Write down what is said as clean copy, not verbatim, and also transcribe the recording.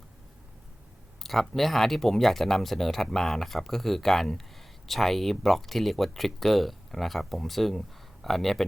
ครับเนื้อหาที่ผมอยากจะนำเสนอถัดมานะครับ ก็คือการใช้บล็อกที่เรียกว่า trigger นะครับผมซึ่งอันนี้เป็น